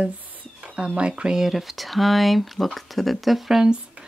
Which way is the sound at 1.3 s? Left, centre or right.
Centre.